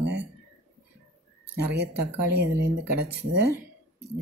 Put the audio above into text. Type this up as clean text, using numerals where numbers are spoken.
நிறைய தக்காளி இதுலேருந்து கிடச்சிது.